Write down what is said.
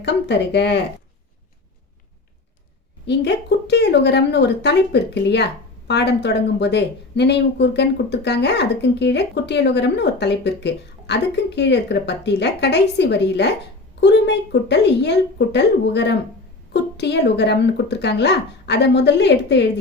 விளக்கம் தருக. இங்க குற்றியலுகரம்னு ஒரு தலைப்பு இருக்கு இல்லையா? பாடம் தொடங்கும் போதே நினைவு கூர்கன்னு கொடுத்துருக்காங்க. அதுக்கும் கீழே குற்றியலுகரம்னு ஒரு தலைப்பு இருக்கு. அதுக்கும் கீழே இருக்கிற பத்தியில கடைசி வரியில குறுமை குட்டல் இயல் குட்டல் உகரம் குற்றியலுகரம்னு கொடுத்துருக்காங்களா? அதை முதல்ல எடுத்து எழுதி.